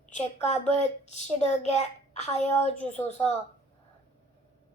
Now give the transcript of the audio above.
죗값을 치르게 하여 주소서.